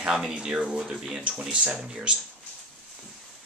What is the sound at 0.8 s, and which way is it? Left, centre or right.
Speech, centre.